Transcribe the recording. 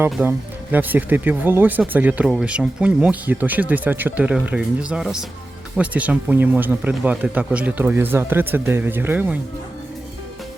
Правда, для всіх типів волосся це літровий шампунь Мохіто 64 гривні зараз. Ось ці шампуні можна придбати також літрові за 39 гривень.